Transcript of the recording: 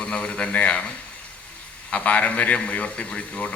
തന്നെയാണ്. ആ പാരമ്പര്യം ഉയർത്തിപ്പിടിച്ചുകൊണ്ട്.